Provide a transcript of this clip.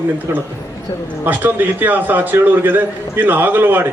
ನಿಂತ್ಕೊಳ್ಳುತ್ತೆ. ಅಷ್ಟೊಂದು ಇತಿಹಾಸ ಚೇಳೂರಿಗಿದೆ. ಇನ್ನು ಹಾಗಲವಾಡಿ.